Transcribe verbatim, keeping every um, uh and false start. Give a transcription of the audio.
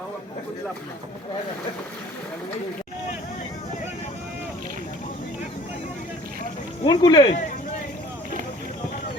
কোন কুলে?